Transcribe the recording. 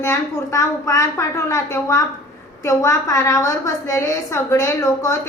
पुरता उपहार पाठवला. तेव्हा पारावर बसलेले सगळे लोक.